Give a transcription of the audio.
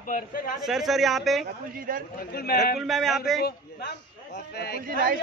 Sir sir यहाँ पे, रकुल जी इधर, रकुल मैम यहाँ पे। रकुल जी नाइस।